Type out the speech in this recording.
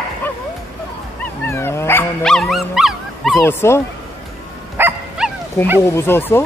No, no, no, no. 무서웠어? 곰 보고 무서웠어?